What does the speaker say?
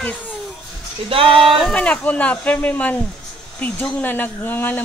Kiss. Idan! Man ako na, permi man, pijong na nagnganga.